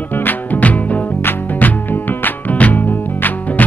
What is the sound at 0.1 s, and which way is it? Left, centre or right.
Music, left.